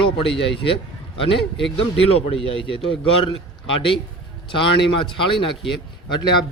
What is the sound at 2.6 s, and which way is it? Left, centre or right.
Speech, left.